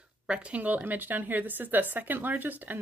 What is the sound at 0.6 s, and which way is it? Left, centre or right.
Speech, right.